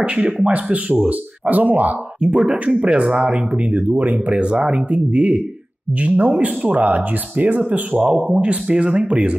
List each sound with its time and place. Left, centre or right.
0.0 s speech: right
0.9 s speech: right
2.2 s speech: centre
2.5 s speech: right
8.1 s speech: right